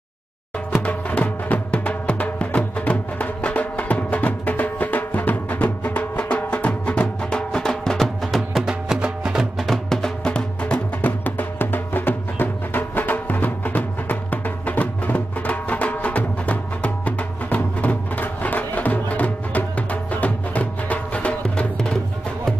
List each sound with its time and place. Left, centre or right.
0.8 s music: left; by 9.5 s centre
9.6 s music: centre